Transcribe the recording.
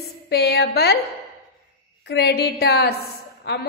Payable, creditors.